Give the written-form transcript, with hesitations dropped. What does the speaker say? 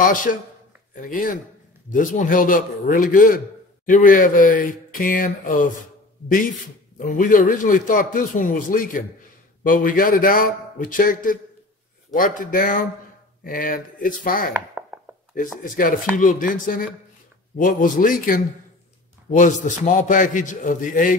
Kasha. And again, this one held up really good. Here we have a can of beef. And we originally thought this one was leaking, but we got it out, we checked it, wiped it down, and it's fine. It's got a few little dents in it. What was leaking was the small package of the egg.